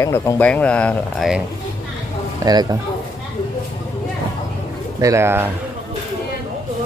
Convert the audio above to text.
Rồi con bán ra lại. Đây là.